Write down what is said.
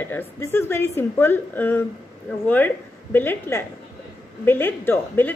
Letters. This is very simple word, billet d'oeuvre.